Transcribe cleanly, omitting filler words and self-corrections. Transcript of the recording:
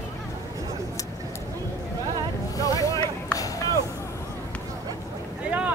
Go, boy. Go.